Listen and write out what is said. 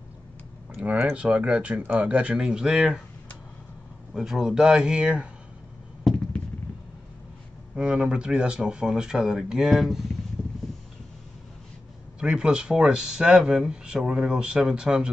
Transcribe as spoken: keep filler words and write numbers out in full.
All right, so I got your, uh, got your names there. Let's roll the die here. Uh, number three, that's no fun. Let's try that again. Three plus four is seven, so we're gonna go seven times.